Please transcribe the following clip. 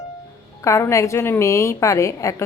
কারণ একজন মেয়েই পারে একটা।